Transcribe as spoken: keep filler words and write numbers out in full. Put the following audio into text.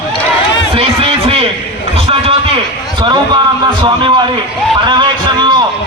శ్రీ శ్రీ శ్రీ కృష్ణజ్యోతి స్వరూపానంద స్వామి వారి పర్యవేక్షణలో.